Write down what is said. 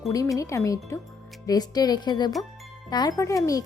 20 minute আমি একটু রেস্টে রেখে দেব। তারপরে আমি